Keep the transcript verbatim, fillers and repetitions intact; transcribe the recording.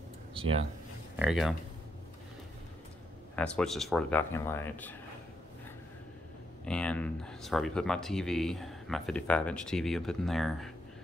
So yeah, there you go. That switch is for the balcony light. And so where I put my T V, my fifty-five inch T V, I'm putting there.